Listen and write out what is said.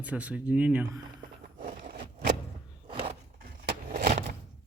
Це соединение.